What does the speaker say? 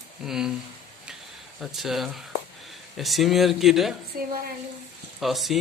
আচ্ছা, এ সিম আর কি এটা? সিম আর আলু। ও, সিম।